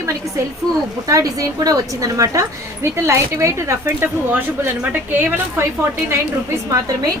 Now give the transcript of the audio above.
మనకి self buta design కూడా వచ్చిందనమాట. With light weight, rough and tough washable అనమాట. కేవలం ₹549 మాత్రమే.